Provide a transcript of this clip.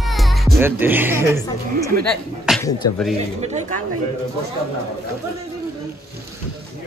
ये दे। मिठाई। चपरी। मिठाई कहाँ गई?